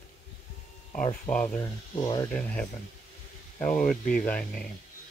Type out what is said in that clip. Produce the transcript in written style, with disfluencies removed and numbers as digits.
Our Father, who art in heaven, hallowed be thy name.